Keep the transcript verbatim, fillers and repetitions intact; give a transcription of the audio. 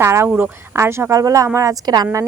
তাড়াহুড়ো। আর সকালবেলা আমার আজকে রান্না।